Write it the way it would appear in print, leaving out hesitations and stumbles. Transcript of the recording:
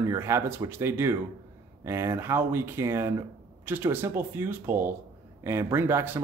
Your habits, which they do, and how we can just do a simple fuse pull and bring back some